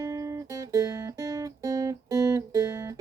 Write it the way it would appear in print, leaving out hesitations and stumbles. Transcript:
(no speech)